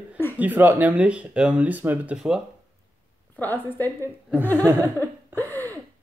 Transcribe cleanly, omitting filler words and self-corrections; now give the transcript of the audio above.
Die fragt nämlich, lies mal bitte vor. Frau Assistentin.